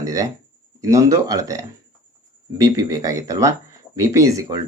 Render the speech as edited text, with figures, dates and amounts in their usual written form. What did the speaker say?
ಬಂದಿದೆ. ಇನ್ನೊಂದು ಅಳತೆ BP ಬೇಕಾಗಿತ್ತಲ್ವಾ? BP is equal.